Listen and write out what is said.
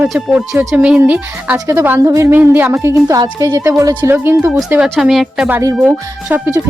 হচ্ছে পড়ছি হচ্ছে মেহেন্দি। আজকে তো বান্ধবীর মেহেন্দি, আমাকে কিন্তু আজকেই যেতে বলেছিল, কিন্তু বুঝতে পারছো আমি একটা বাড়ির বউ, সব কিছু।